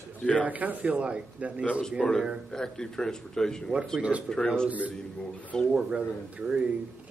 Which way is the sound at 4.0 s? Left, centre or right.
Centre.